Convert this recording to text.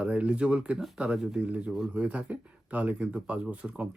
Eligible কিনা। তারা যদি এলিজিবল হয়ে থাকে, তাহলে কিন্তু 5 বছর কমপ্লিট।